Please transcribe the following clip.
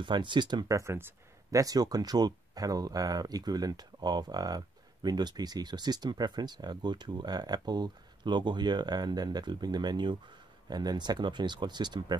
Find System Preference. That's your control panel equivalent of Windows PC. So System Preference, go to Apple logo here, and then that will bring the menu. And then second option is called System Preference.